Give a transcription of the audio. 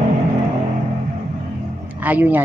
Ayunya.